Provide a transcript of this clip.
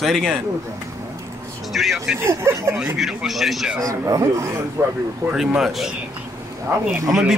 Say it again. Studio 54 is the most beautiful shit show. Pretty much. I'm gonna be.